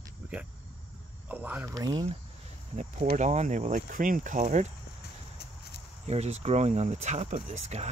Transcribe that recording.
We got a lot of rain and it poured on. They were like cream colored. Here it is growing on the top of this guy.